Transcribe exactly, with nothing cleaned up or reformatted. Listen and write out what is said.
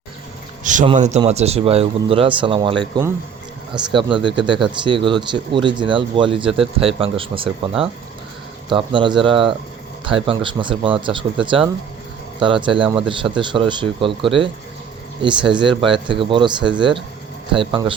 সম্মানিত মাছ চাষি ভাই ও বন্ধুরা, আসসালামু আলাইকুম। আজকে আপনাদেরকে দেখাচ্ছি এগুলো হচ্ছে অরিজিনাল বোয়ালি জাতের থাই পাঙ্গাস মাছের পোনা। তো আপনারা যারা থাই পাঙ্গাস মাছের পোনা চাষ করতে চান, তারা চাইলে আমাদের সাথে সরাসরি কল করে এই সাইজের বা এর থেকে বড় সাইজের থাই পাঙ্গাস।